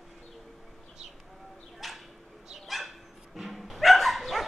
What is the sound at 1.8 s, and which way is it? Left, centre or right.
Bird, centre.